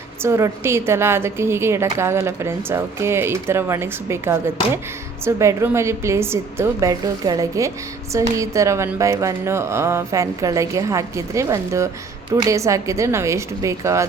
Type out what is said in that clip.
So ರೊಟ್ಟಿ ಇತ್ತಲ್ಲ, ಅದಕ್ಕೆ ಹೀಗೆ ಇಡೋಕ್ಕಾಗಲ್ಲ ಫ್ರೆಂಡ್ಸ್, ಅವಕ್ಕೆ ಈ ಥರ ಒಣಗಿಸ್ಬೇಕಾಗುತ್ತೆ. ಸೊ ಬೆಡ್ರೂಮಲ್ಲಿ ಪ್ಲೇಸ್ ಇತ್ತು ಬೆಡ್ಡು ಕೆಳಗೆ. ಸೊ ಈ ಥರ one by one fan ಕೆಳಗೆ ಹಾಕಿದರೆ, ಒಂದು 2 ಡೇಸ್ ಹಾಕಿದರೆ ನಾವು ಎಷ್ಟು ಬೇಕಾ.